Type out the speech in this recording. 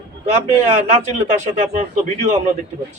তো আপনি না চিনলে তার সাথে আপনার তো ভিডিও আমরা দেখতে পাচ্ছি।